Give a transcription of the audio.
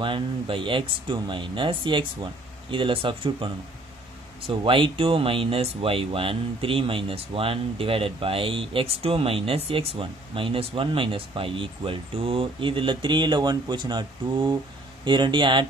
1 by x2 minus x1. இதில் substitute பண்ணணும். So y2 minus y1, 3 minus 1 divided by x2 minus x1, minus 1 minus 5 equal to, இதில் 3ல் 1 போச்சுன்னா 2, இது ரெண்டையும் add.